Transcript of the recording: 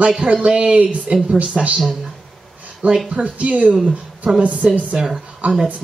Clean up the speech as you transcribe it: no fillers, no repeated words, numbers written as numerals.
Like her legs in procession, like perfume from a censer on its